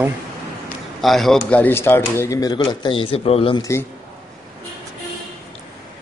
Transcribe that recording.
I hope गाड़ी start हो जाएगी। मेरे को लगता है यहीं से प्रॉब्लम थी।